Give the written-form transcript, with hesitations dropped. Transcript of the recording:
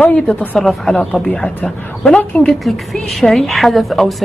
وايد يتصرف على طبيعته، ولكن قلت لك في شيء حدث أو.